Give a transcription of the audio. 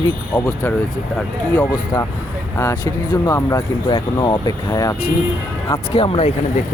অবস্থা রয়েছে, তার কি অবস্থা সেটির জন্য আমরা কিন্তু এখনও অপেক্ষায় আছি। আজকে আমরা এখানে দেখতে